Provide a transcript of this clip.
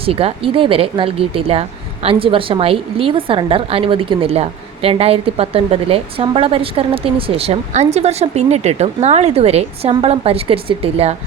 ഇതേവരെ നൽകിയിട്ടില്ല. 5 വർഷമായി ലീവ് സറണ്ടർ അനുവദിക്കുന്നില്ല. 2019-ലെ ശമ്പള പരിഷ്കരണത്തിന് ശേഷം 5 വർഷം പിന്നിട്ടിട്ടും നാളിതുവരെ ശമ്പളം പരിഷ്കരിച്ചിട്ടില്ല.